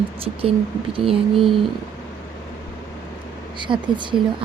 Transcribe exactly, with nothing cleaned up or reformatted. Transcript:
Chicken biryani, সাথে ছিল।